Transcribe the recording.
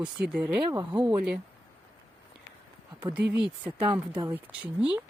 Усі дерева голі. А подивіться, там вдалечині.